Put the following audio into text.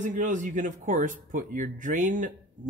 And girls, you can of course put your drain